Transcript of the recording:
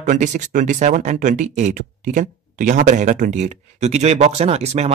26, 27 and 28, ठीक है। तो यहाँ पे रहेगा 28, क्योंकि जो ये बॉक्स है ना इसमें।